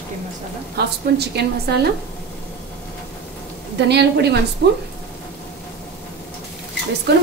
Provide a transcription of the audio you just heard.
Half spoon chicken masala, ధనియాల పొడి 1 spoon వేసుకొని.